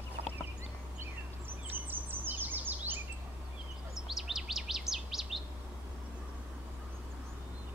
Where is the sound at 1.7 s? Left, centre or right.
Right.